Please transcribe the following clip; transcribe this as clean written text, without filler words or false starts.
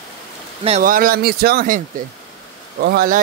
Me voy a dar la misión, gente. Ojalá.